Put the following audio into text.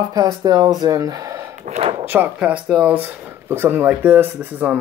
Pastels and chalk pastels look something like this. This is on